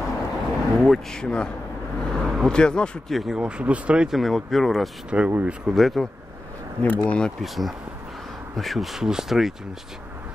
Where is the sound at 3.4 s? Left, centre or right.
Centre.